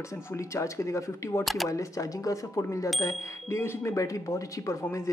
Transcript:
Fully charge करेगा। 50 वाट की wireless charging का सपोर्ट मिल जाता है। डे यूसेज में बैटरी बहुत अच्छी परफॉर्मेंस।